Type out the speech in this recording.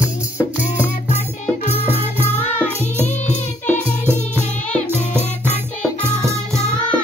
मैं पटका लाई तेरे लिए, मैं पटका लाई।